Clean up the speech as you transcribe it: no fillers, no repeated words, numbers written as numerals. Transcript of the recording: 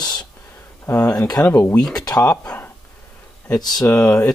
And kind of a weak top. It's